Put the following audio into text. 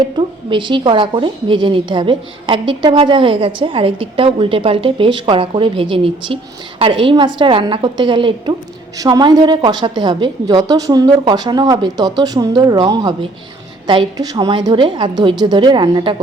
একটু বেশি কড়া করে ভেজে নিতে হবে। একদিকটা ভাজা হয়ে গেছে, আরেক দিকটাও উল্টে পাল্টে বেশ কড়া করে ভেজে নিচ্ছি। আর এই মাছটা রান্না করতে গেলে একটু সময় ধরে কষাতে হবে। যত সুন্দর কষানো হবে তত সুন্দর রং হবে। তাই একটু সময় ধরে আর ধৈর্য ধরে রান্নাটা।